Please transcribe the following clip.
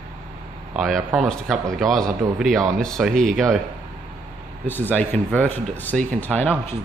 I promised a couple of the guys I'd do a video on this, so here you go. This is a converted sea container which has